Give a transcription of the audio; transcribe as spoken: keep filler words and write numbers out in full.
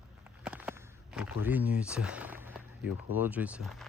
Укорінюється і охолоджується.